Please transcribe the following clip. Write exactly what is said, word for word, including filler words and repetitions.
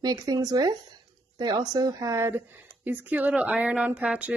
make things with. They also had these cute little iron-on patches.